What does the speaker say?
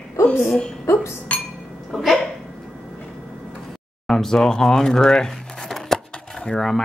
Oops. Oops. Okay. I'm so hungry. Here on my